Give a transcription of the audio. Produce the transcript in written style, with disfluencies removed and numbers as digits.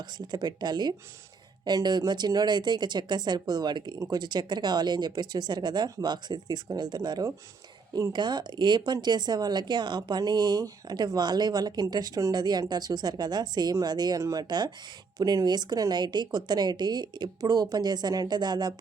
బాక్స్లు అయితే పెట్టాలి. అండ్ మా చిన్నోడైతే ఇక చక్కెర సరిపోదు వాడికి, ఇంకొంచెం చక్కెర కావాలి అని చెప్పేసి చూసారు కదా బాక్స్ అయితే తీసుకొని వెళ్తున్నారు. ఇంకా ఏ పని చేసే వాళ్ళకి ఆ పని అంటే వాళ్ళకి ఇంట్రెస్ట్ ఉండదు అంటారు చూసారు కదా, సేమ్ అదే అనమాట. ఇప్పుడు నేను వేసుకున్న నైటీ కొత్త నైటీ ఎప్పుడు ఓపెన్ చేశానంటే దాదాపు.